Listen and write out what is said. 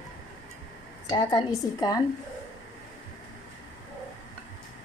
Saya akan isikan.